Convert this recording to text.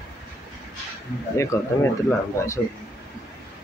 एक हप्तामा यत्रो लामो भएछ हौ।